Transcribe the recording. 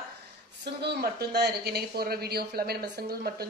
Single மட்டும்தான் இருக்கு. இன்னைக்கு போடுற வீடியோ ஃபுல்லாமே நம்ம சிங்கிள் மட்டும்.